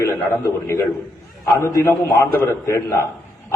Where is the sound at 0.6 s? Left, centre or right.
Left.